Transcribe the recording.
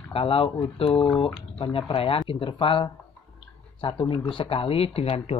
Kalau untuk penyepraian interval 1 minggu sekali dengan